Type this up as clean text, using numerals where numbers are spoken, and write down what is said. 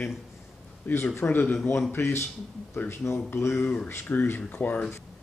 These are printed in one piece. There's no glue or screws required.